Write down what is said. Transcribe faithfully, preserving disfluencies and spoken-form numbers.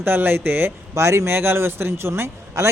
ప్రాంతాల్లో అయితే భారీ మేఘాలు విస్తరించి ఉన్నాయి. అలాగే.